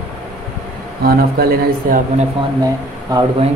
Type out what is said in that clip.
On off कर लेना, जिससे आप अपने फ़ोन में आउटगोइंग।